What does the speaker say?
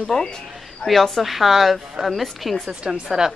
Bolt. We also have a MistKing system set up.